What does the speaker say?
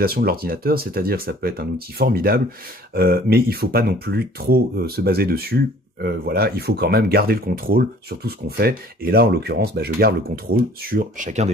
De l'ordinateur, c'est-à-dire que ça peut être un outil formidable, mais il faut pas non plus trop se baser dessus. Voilà, il faut quand même garder le contrôle sur tout ce qu'on fait. Et là, en l'occurrence, je garde le contrôle sur chacun des